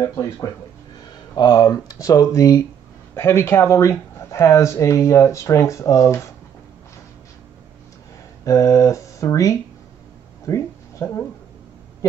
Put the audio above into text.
That plays quickly. So the heavy cavalry has a strength of 3. 3? Is that right? Yeah.